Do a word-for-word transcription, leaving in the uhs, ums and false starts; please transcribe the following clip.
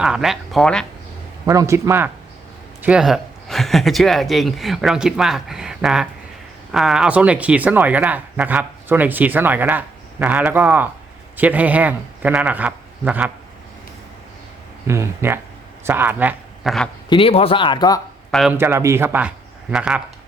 อาดแล้วพอแล้ว ไม่ต้องคิดมาก เชื่อเหอะ เชื่อจริงไม่ต้องคิดมากนะฮะ อ่าเอาโซเน็กฉีดซะหน่อยก็ได้นะครับโซเน็กฉีดซะหน่อยก็ได้นะฮะแล้วก็เช็ดให้แห้งแค่นั้นนะครับนะครับ อืมเนี่ยสะอาดแล้วนะครับ ทีนี้พอสะอาดก็เติมจาระบีเข้าไปนะครับ